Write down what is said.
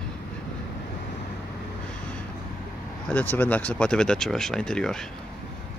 Haideți să vedem dacă se poate vedea ceva și la interior.